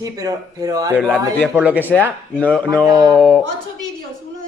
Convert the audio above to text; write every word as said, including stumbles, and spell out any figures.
Sí, pero, pero algo Pero las noticias, por lo que sea, no, no... Ocho vídeos, uno.